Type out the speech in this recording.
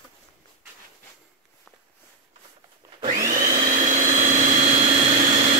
(no speech)